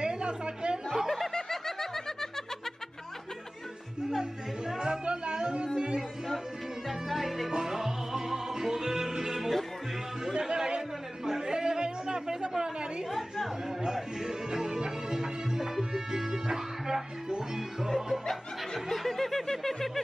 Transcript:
La saqué. Al otro lado, sí. Ya está. Se le va a ir una fresa por la nariz.